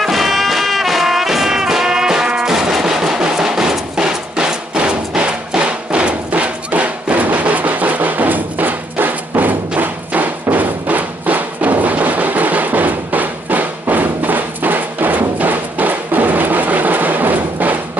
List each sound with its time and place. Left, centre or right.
0.0 s music: centre; by 17.7 s right